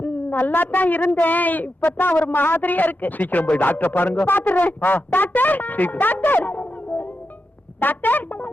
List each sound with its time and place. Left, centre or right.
0.0 s a woman's voice: left